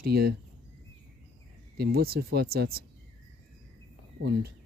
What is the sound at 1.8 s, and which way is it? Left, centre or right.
Speech, right.